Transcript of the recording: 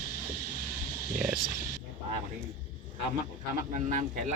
Yes. ปลาบางทีข้ามักข้ามักนานๆแขน